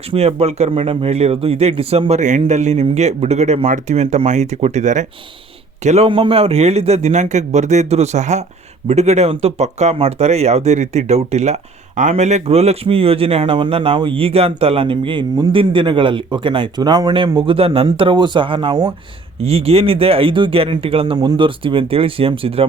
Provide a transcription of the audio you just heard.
Lakshmi Hebbalkar madam ಹೇಳಿರೋದು ಇದೇ December ಎಂಡಲ್ಲಿ ನಿಮಗೆ ಬಿಡುಗಡೆ ಮಾಡ್ತೀವಿ ಅಂತ ಮಾಹಿತಿ ಕೊಟ್ಟಿದ್ದಾರೆ. ಕೆಲವೊಮ್ಮೊಮ್ಮೆ ಅವ್ರು ಹೇಳಿದ್ದ ದಿನಾಂಕಕ್ಕೆ ಬರದೇ ಇದ್ದರೂ ಸಹ ಬಿಡುಗಡೆ ಅಂತೂ ಪಕ್ಕಾ ಮಾಡ್ತಾರೆ, ಯಾವುದೇ ರೀತಿ ಡೌಟ್ ಇಲ್ಲ. ಆಮೇಲೆ ಗೃಹಲಕ್ಷ್ಮಿ ಯೋಜನೆ ಹಣವನ್ನು ನಾವು ಈಗ ಅಂತಲ್ಲ, ನಿಮಗೆ ಇನ್ನು ಮುಂದಿನ ದಿನಗಳಲ್ಲಿ, ಓಕೆನಾ, ಚುನಾವಣೆ ಮುಗಿದ ನಂತರವೂ ಸಹ ನಾವು ಈಗೇನಿದೆ 5 ಗ್ಯಾರಂಟಿಗಳನ್ನು ಮುಂದುವರಿಸ್ತೀವಿ ಅಂತೇಳಿ CM Siddaramaiah.